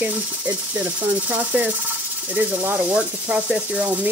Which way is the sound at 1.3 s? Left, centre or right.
Right.